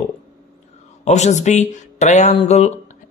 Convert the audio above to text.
Options B, triangle.